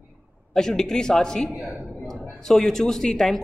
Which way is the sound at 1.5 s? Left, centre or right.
Right.